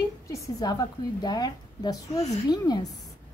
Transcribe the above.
Precisava cuidar das suas vinhas.